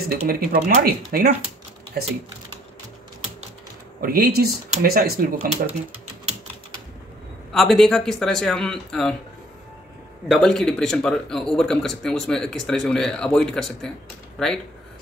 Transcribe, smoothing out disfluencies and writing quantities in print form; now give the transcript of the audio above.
देखो मेरी प्रॉब्लम आ रही है नहीं ना, ऐसे ही। और यही चीज़ हमेशा स्पीड को कम करती है। आपने देखा किस तरह से हम डबल की डिप्रेशन पर ओवरकम कर सकते हैं, उसमें किस तरह से उन्हें अवॉइड कर सकते हैं, राइट।